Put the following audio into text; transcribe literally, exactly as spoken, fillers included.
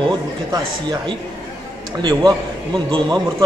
بالقطاع السياحي اللي هو منظومة مرتبطة.